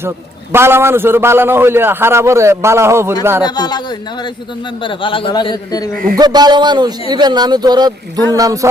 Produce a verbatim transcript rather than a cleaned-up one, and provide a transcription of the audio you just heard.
বালা মানুষের বালা না হইলে হারাবরে বালা হওয়া পড়বে। আর উগ্র ভালো মানুষ ইবের নামে তোরা দুর্নাম।